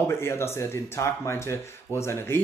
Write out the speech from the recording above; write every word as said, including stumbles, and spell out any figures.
Eher, dass er den Tag meinte, wo er seine Rede